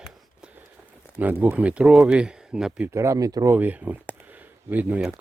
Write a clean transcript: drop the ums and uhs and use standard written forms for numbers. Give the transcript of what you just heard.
На двохметрові, на півтораметрові. От, видно, як.